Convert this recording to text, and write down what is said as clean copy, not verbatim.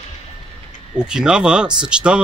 Окинава съчетава